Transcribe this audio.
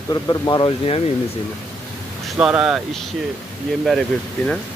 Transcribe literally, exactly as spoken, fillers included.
Turib bir мороженое ham yeymiz endi. Qushlara ishchi yem berib yuribdi.